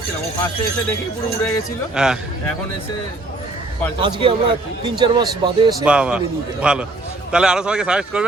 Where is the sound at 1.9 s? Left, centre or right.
Centre.